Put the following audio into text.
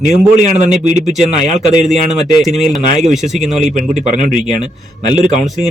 നിവിൻ പോളിയാണ് തന്നെ പീഡിപ്പിച്ചെന്ന് അയാൾ കഥ എഴുതിയാണ് മറ്റേ സിനിമയിൽ നായിക വിശ്വസിക്കുന്ന പോലെ ഈ പെൺകുട്ടി പറഞ്ഞുകൊണ്ടിരിക്കുകയാണ്. നല്ലൊരു കൗൺസിലിംഗ്.